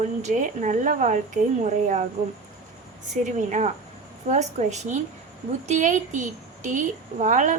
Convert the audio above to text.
ஒன்றே நல்ல வாழ்க்கை முறையாகும். சிறுவினா. ஃபர்ஸ்ட் கொஷின், புத்தியை தீட்டி வாழ.